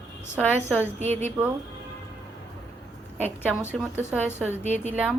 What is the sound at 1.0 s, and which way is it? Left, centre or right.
Speech, right.